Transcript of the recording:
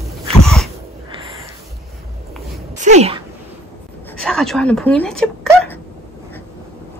수아야, 수아가 좋아하는 봉인 해줘볼까?